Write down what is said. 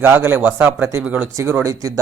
ಈಗಾಗಲೇ ಹೊಸ ಪ್ರತಿಭೆಗಳು ಚಿಗುರೊಡೆಯುತ್ತಿದ್ದಾವೆ.